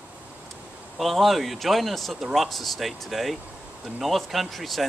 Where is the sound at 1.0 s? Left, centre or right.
Centre.